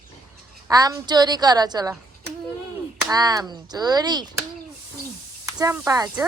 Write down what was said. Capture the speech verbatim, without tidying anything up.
આમ ચોરી કરો, ચલો, આમ ચોરી, ચંપા.